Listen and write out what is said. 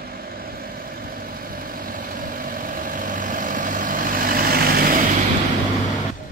(no speech)